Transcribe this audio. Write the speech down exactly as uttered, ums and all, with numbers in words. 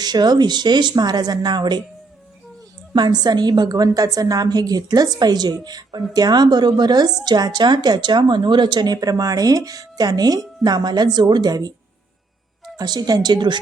विशेष महाराजांना आवडे. माणसाने भगवंताचं नाम हे घेतलंच पाहिजे, पण त्याबरोबरच ज्याच्या त्याच्या मनोरचनेप्रमाणे त्याने नामाला जोड द्यावी, अशी त्यांची दृष्टी.